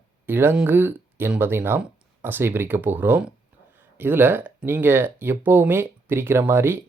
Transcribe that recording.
இலங்கு என்பதை நாம் அசை பிரிக்கப் போகிறோம். இதில் நீங்கள் எப்போவுமே பிரிக்கிற மாதிரி.